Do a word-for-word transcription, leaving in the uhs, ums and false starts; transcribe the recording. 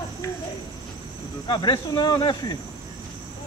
Cabresto não, né, filho?